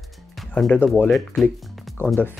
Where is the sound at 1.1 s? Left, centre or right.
Centre.